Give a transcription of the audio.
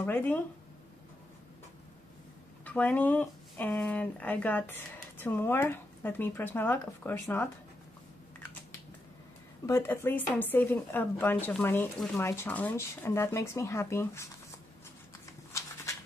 Already 20, and I got two more. Let me press my luck. Of course not. But at least I'm saving a bunch of money with my challenge, and that makes me happy.